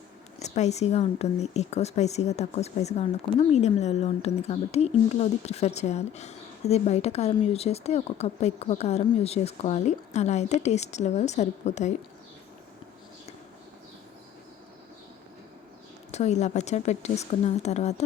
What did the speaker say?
స్పైసీగా ఉంటుంది. ఎక్కువ స్పైసీగా తక్కువ స్పైసీగా ఉండకుండా మీడియం లెవెల్లో ఉంటుంది కాబట్టి ఇంట్లోది ప్రిఫర్ చేయాలి. అదే బయట కారం యూజ్ చేస్తే ఒక కప్పు ఎక్కువ కారం యూజ్ చేసుకోవాలి. అలా అయితే టేస్ట్ లెవెల్ సరిపోతాయి. సో ఇలా పచ్చడి పెట్టేసుకున్న తర్వాత.